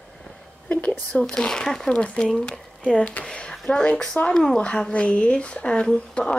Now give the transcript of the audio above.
I think it's salt and pepper, I think. Yeah. I don't think Simon will have these, but I